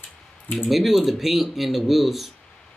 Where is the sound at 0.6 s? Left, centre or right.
Centre.